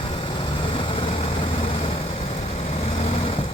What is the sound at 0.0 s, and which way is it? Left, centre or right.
Vehicle, left.